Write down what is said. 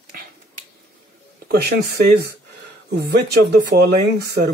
The question says, which of the following